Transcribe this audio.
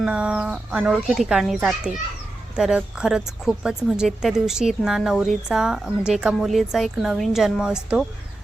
अनोळखी ठिकाणी जाते. तर खरंच खूपच म्हणजे त्या दिवशी ना नवरीचा म्हणजे एका मुलीचा एक नवीन जन्म असतो.